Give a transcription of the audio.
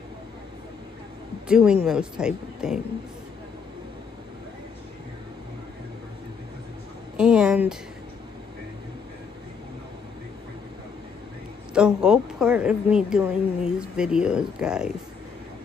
doing those type of things. And the whole part of me doing these videos, guys,